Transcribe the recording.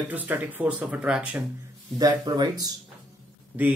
Electrostatic force of attraction that provides the